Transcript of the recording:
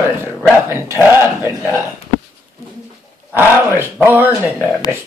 Was rough and tough, and I was born in Mr.